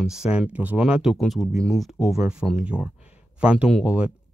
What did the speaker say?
Send, your Solana tokens will be moved over from your Phantom wallet.